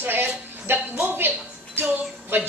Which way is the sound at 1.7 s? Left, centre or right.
Right.